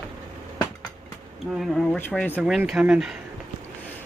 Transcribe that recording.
I don't know which way is the wind coming.